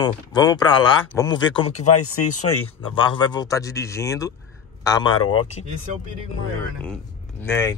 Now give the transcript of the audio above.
Vamos pra lá, vamos ver como que vai ser isso aí. Navarro vai voltar dirigindo a Amarok. Esse é o perigo maior, né? Né?